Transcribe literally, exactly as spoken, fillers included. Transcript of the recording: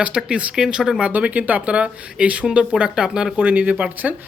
Just একটি স্ক্রিনশটের মাধ্যমে কিন্তু আপনারা এই সুন্দর প্রোডাক্টটা আপনারা করে নিতে পারছেন।